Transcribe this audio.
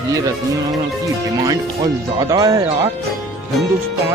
ये रस्सियों की डिमांड बहुत ज़्यादा है यार हिंदुस्तान।